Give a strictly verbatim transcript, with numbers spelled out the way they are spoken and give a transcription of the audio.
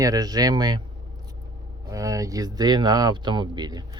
Режими е, їзди на автомобілі.